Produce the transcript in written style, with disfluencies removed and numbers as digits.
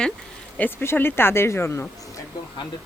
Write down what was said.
Specially তাদের জন্য। একদম 100।